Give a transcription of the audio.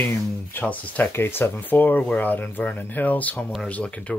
Chelsea's Tech 874. We're out in Vernon Hills. Homeowners looking to